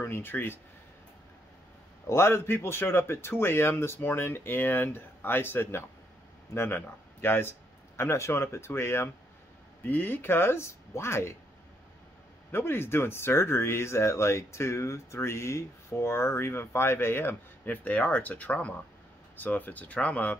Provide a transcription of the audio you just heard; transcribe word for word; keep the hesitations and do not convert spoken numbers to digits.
Pruning trees. A lot of the people showed up at two A M this morning, and I said no. No, no, no. Guys, I'm not showing up at two A M because why? Nobody's doing surgeries at like two, three, four, or even five A M And if they are, it's a trauma. So if it's a trauma,